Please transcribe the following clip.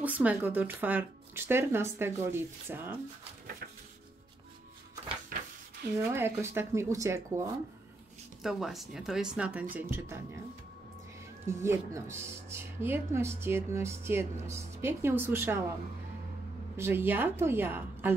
8 do 14 lipca. No, jakoś tak mi uciekło. To właśnie, to jest na ten dzień czytania. Jedność, jedność, jedność, jedność. Pięknie usłyszałam, że ja to ja, ale